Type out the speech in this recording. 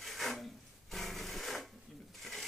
And then.